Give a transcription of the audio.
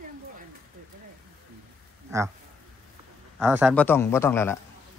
เอา เอา ซั้นบ่ต้องแล้วล่ะ